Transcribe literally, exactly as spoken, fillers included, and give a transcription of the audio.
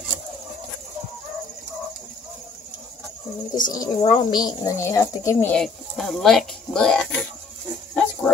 I'm just eating raw meat and then you have to give me a, a lick. Blech. That's gross.